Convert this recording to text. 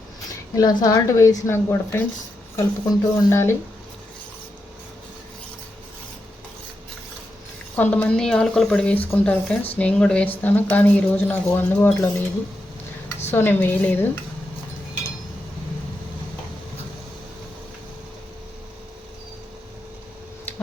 ఇలా సాల్ట్ వేసినా కూడా ఫ్రెండ్స్ కలుపుకుంటూ ఉండాలి. కొంతమంది యాలకుల పొడి వేసుకుంటారు ఫ్రెండ్స్, నేను కూడా వేస్తాను, కానీ ఈరోజు నాకు అందుబాటులో లేదు, సో నేను వేయలేదు.